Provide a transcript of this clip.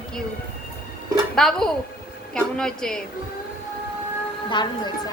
You. বাবু, কেমন হয়েছে? দারুণ হয়েছে।